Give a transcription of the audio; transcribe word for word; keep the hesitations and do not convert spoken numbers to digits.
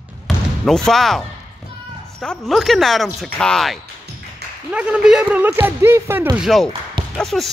No foul. Stop looking at him, Takai. You're not gonna be able to look at defenders, yo. That's what.